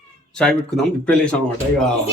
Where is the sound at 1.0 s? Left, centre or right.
Centre.